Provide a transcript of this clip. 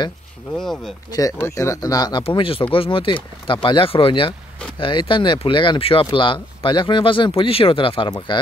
Βέβαια. Και να πούμε και στον κόσμο ότι τα παλιά χρόνια ήταν που λέγανε πιο απλά, παλιά χρόνια βάζανε πολύ χειρότερα φάρμακα.